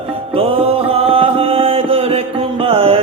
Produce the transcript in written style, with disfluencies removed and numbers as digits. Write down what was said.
Toha hai gore kumbai.